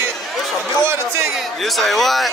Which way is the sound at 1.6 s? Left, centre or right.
Centre.